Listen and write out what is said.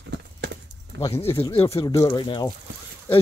If I can, if it'll do it right now. As